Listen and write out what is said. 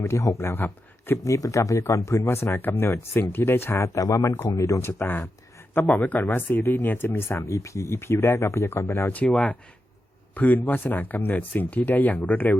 ที่ 6 แล้วครับ คลิปนี้เป็นการพยากรณ์พื้นวาสนากำเนิดสิ่งที่ได้ช้าแต่ว่ามั่นคงในดวงชะตา ต้องบอกไว้ก่อนว่าซีรีส์เนี้ยจะมี 3 EP EP แรกเราพยากรณ์ไปแล้วชื่อว่า พื้นวาสนากำเนิดสิ่งที่ได้อย่างรวดเร็ว